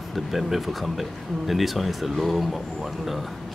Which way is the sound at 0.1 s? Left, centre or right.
Centre.